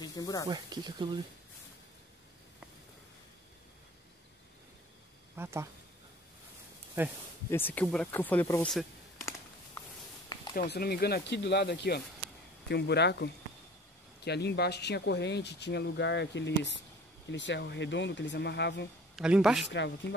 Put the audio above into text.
Tem buraco. Ué, o que que é aquilo ali? Ah, tá. É, esse aqui é o buraco que eu falei pra você. Então, se eu não me engano, aqui do lado aqui, ó, tem um buraco que ali embaixo tinha corrente, tinha lugar, aqueles ferro redondo que eles amarravam. Ali embaixo? Escravos, aqui embaixo.